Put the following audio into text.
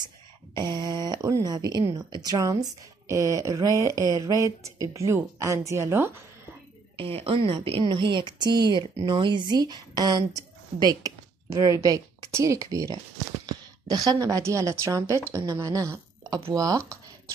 قلنا بأنه drums red, blue and yellow. قلنا بأنه هي كتير noisy and big, very big، كتير كبيرة. دخلنا بعديها لترامبت، قلنا معناها أبواق.